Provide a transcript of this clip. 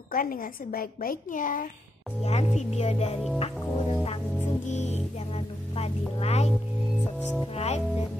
Bukan dengan sebaik-baiknya. Sekian video dari aku tentang Kintsugi. Jangan lupa di like, subscribe, dan